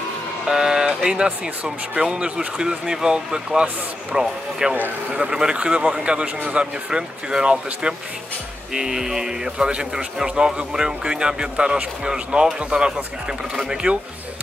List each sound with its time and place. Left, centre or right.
0.5 s speech: centre
4.7 s speech: right
5.2 s speech: centre